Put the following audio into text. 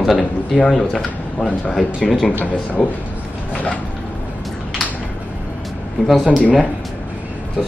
作靈活啲啦，又或者可能就係轉一轉強隻手，係啦。變翻雙點咧，就。